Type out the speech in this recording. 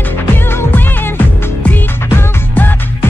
You win. Reach on up.